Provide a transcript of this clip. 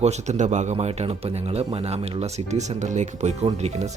ആഘോഷത്തിന്റെ ഭാഗമായിട്ടാണ് ഇപ്പോൾ ഞങ്ങൾ മനാമയിലുള്ള സിറ്റി സെൻറ്ററിലേക്ക് പോയിക്കൊണ്ടിരിക്കുന്നത്.